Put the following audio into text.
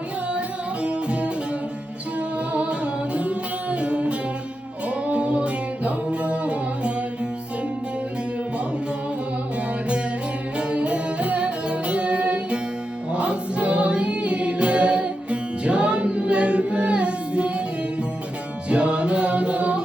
Yar aldı canımı, oy dağlar, sümbül bağlar ey. Azrail'e can vermezdim, canana.